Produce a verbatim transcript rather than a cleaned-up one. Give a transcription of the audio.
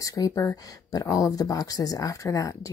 Scraper, but all of the boxes after that do.